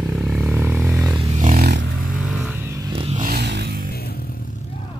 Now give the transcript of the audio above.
(no speech)